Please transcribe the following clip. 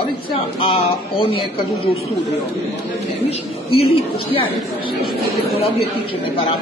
A on je kad uđe u studio, nemiš, ili, pošto ja što se tehnologije tiče ne baratam.